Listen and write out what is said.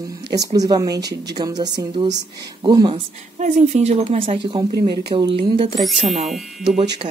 Exclusivamente, digamos assim, dos gourmands. Mas enfim, já vou começar aqui com o primeiro, que é o Linda Tradicional, do Boticário.